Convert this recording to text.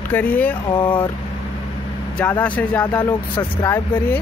करिए और ज़्यादा से ज़्यादा लोग सब्सक्राइब करिए।